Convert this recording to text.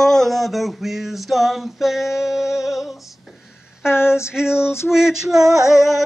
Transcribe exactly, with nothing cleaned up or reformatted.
All other wisdom fails, as hills which lie.